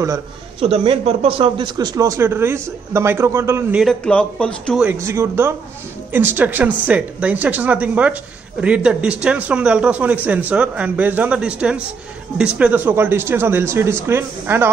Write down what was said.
So the main purpose of this crystal oscillator is the microcontroller need a clock pulse to execute the instruction set. The instruction is nothing but read the distance from the ultrasonic sensor and based on the distance display the so-called distance on the LCD screen, and